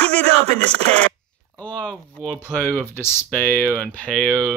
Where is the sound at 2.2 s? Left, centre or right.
Centre.